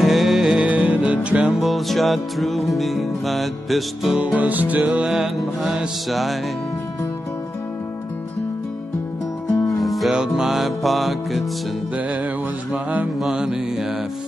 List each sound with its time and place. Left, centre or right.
0.0 s music: centre
0.5 s music: centre
1.6 s music: centre
4.2 s music: right
4.8 s music: centre
9.8 s music: centre
10.1 s music: centre
12.7 s music: right
13.2 s music: centre